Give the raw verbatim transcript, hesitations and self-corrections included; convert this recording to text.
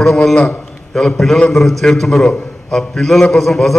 వల్ల ఇలా పిల్లలందరూ చేరుతున్నారో ఆ పిల్లల కోసం వసతి.